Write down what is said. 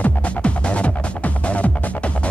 (no speech)